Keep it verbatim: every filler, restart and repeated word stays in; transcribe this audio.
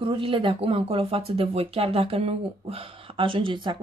Lucrurile de acum încolo față de voi, chiar dacă nu ajungeți acum.